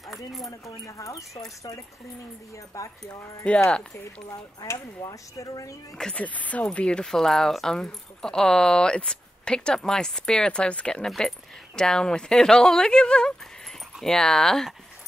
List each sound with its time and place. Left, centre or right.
0.4 s speech: left
2.7 s speech: left
3.4 s speech: centre
4.6 s speech: left
6.1 s speech: left; by 14.7 s centre